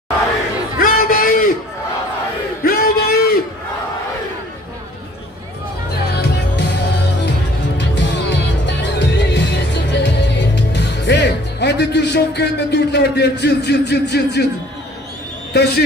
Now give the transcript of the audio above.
Rama ik! Rama ik! E, hajde të shoh krejt me durt lart gjithë, gjithë, gjithë, gjithë, gjithë, gjithë. Tashi.